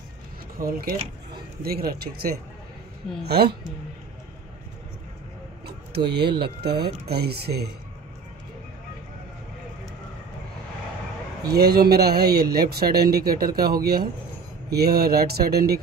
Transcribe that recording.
खोल के देख रहा है ठीक से है, तो ये लगता है ऐसे। ये जो मेरा है ये left side indicator का हो गया है, ये है right side indicator.